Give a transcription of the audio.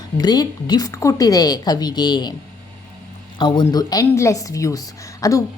Great gift ಕೊಟ್ಟಿದೆ ಕವಿಗೆ, ಆ ಒಂದು ಎಂಡ್ಲೆಸ್ ವ್ಯೂಸ್ ಅದು.